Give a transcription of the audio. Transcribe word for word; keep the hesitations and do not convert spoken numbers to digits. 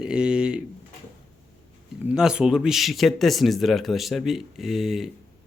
E, nasıl olur? Bir şirkettesinizdir arkadaşlar. Bir e,